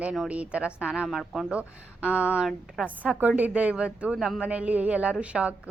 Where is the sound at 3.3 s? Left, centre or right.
Right.